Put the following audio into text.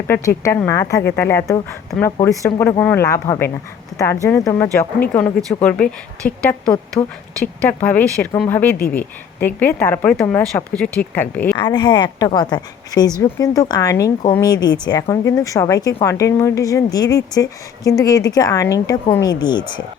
ঠিকঠাক না থাকে তাহলে এত তোমরা পরিশ্রম করে কোনো লাভ হবে না। তো তার জন্য তোমরা যখনই কোনো কিছু করবে ঠিকঠাক তথ্য ঠিকঠাকভাবেই সেরকমভাবেই দিবে, দেখবে তারপরে তোমরা সব কিছু ঠিক থাকবে। আর হ্যাঁ, একটা কথা, ফেসবুক কিন্তু আর্নিং কমিয়ে দিয়েছে, এখন কিন্তু সবাইকে কন্টেন্ট মনিটাইজেশন দিয়ে দিচ্ছে, কিন্তু এদিকে আর্নিংটা কমিয়ে দিয়েছে।